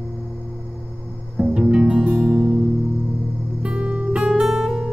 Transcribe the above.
(no speech)